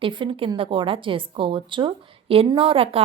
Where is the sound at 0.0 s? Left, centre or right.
Right.